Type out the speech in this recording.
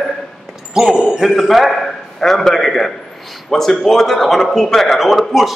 Boom, hit the back and back again. What's important, I want to pull back, I don't want to push.